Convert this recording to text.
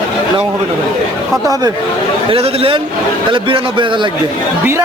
না, হবে না ভাই। কত হবে? এটা যদি নেন তাহলে 92,000 লাগবে।